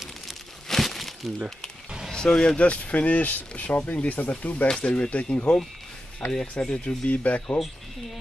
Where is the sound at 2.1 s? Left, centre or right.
Centre; by 4.6 s left.